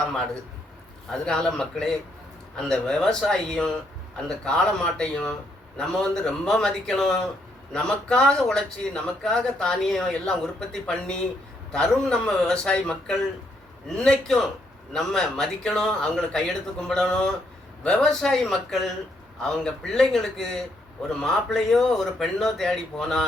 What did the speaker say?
மாடு. அதனால மக்களே, அந்த விவசாயியும் அந்த காளை மாட்டையும் நம்ம வந்து ரொம்ப மதிக்கணும். நமக்காக உழைச்சி நமக்காக தானியம் எல்லாம் உற்பத்தி பண்ணி தரும் நம்ம விவசாயி மக்கள் இன்னைக்கும் நம்ம மதிக்கணும், அவங்கள கையெடுத்து கும்பிடணும். விவசாயி மக்கள் அவங்க பிள்ளைங்களுக்கு ஒரு மாப்பிள்ளையோ ஒரு பெண்ணோ தேடி போனால்.